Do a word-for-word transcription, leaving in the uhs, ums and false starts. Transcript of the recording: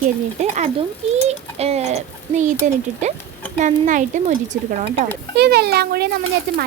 അരിഞ്ഞിട്ട് അതും ഈ നെയ്യിൽ തന്നെ ഇട്ടിട്ട് നന്നായിട്ട് മൊരിച്ചെടുക്കണം കേട്ടോ. ഇതെല്ലാം കൂടി നമ്മൾ നേരത്തെ.